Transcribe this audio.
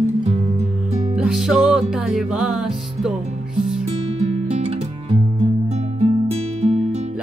La sota de bastos.